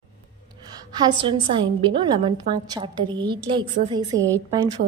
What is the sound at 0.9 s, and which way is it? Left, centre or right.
A woman's voice, centre.